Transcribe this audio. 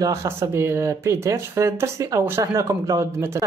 خاصة ب PyTorch. في الدرس أو شرحنا لكم GloVe مثلا.